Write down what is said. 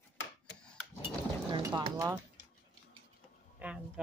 Her bylaw. And